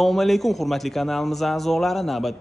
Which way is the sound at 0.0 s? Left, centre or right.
Centre.